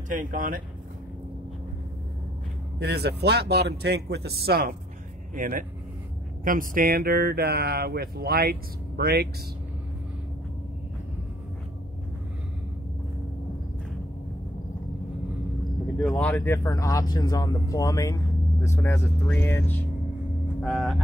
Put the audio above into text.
Tank on it. It is a flat bottom tank with a sump in it. Comes standard with lights, brakes. We can do a lot of different options on the plumbing. This one has a 3-inch.